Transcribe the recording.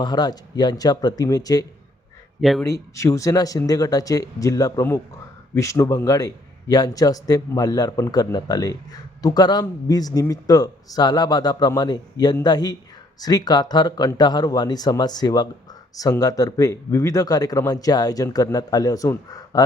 महाराज यांच्या प्रतिमेचे यावेळी शिवसेना शिंदे गटाचे जिल्हाप्रमुख विष्णू भंगाडे यांच्या हस्ते माल्यार्पण करण्यात आले. तुकाराम बीज निमित्त सालाबादाप्रमाणे यंदाही श्री काथार कंठाहार वाणी समाज सेवा संघातर्फे विविध कार्यक्रमांचे आयोजन करण्यात आले असून आज.